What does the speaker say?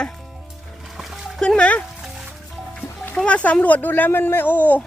ขึ้นมา เพราะว่าสำรวจดูแล้วมันไม่โอ